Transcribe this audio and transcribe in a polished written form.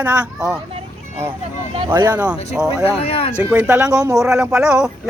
Ha. Oh. Oh. Ayan oh. Oh, ayan. 50 lang oh, mura lang pala oh.